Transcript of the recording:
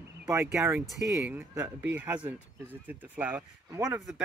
By guaranteeing that a bee hasn't visited the flower. And one of the